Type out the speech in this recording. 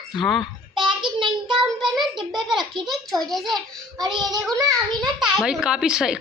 हाँ पैकेट नहीं था उन पे ना, डिब्बे पे रखी थी छोटे से। और ये देखो ना अभी ना टाइट भाई काफी सही।